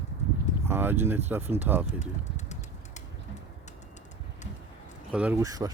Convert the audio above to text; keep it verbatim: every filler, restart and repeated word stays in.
Ağacın etrafını tavaf ediyor. Bu kadar kuş var.